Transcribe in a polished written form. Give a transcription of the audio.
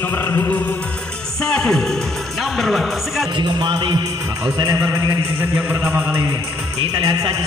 Nomor punggung 1, number 1 sekali juga mati. Maka usailah pertandingan di season yang pertama kali ini. Kita lihat saja.